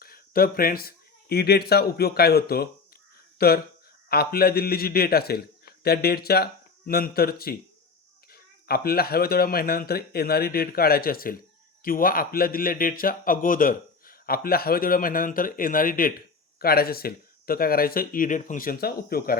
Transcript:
तर friends, E डेटचा उपयोग काय होतो? तर आपल्या दिलेली जी डेट असेल, त्या डेटच्या नंतरची आपल्याला हव्या तेवढ्या महिन्यानंतर येणारी डेट काढायची असेल किंवा आपल्या दिलेल्या डेटच्या अगोदर आपल्या हव्या तेवढ्या महिन्यानंतर येणारी डेट काढायची असेल, तर काय करायचं? ई डेट फंक्शनचा उपयोग करायचा.